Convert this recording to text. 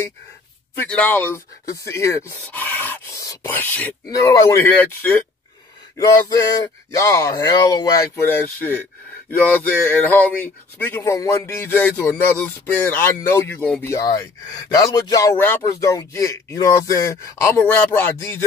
$50 to sit here. Bullshit. Nobody want to hear that shit. You know what I'm saying? Y'all hella whack for that shit. You know what I'm saying? And homie, speaking from one DJ to another spin, I know you gonna be all right. That's what y'all rappers don't get. You know what I'm saying? I'm a rapper. I DJ.